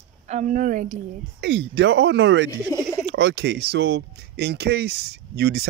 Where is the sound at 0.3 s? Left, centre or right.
Right.